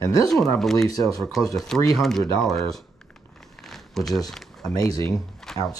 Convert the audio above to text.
And this one, I believe, sells for close to $300, which is amazing.